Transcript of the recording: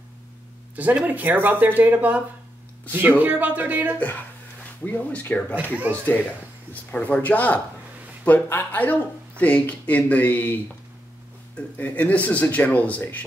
Does anybody care about their data, Bob? Do you care about their data? We always care about people's data. It's part of our job. But I don't think in the, and this is a generalization.